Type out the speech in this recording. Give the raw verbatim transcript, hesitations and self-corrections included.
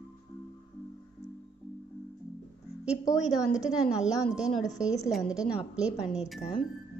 இப்போது இதை வந்துட்டு நான் நல்லா வந்துட்டு என்னோடய ஃபேஸில் வந்துட்டு நான் அப்ளை பண்ணியிருக்கேன்.